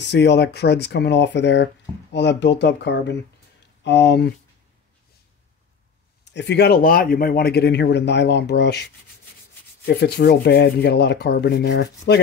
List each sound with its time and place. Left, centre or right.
0.0 s speech: left
6.3 s speech: left
9.8 s speech: left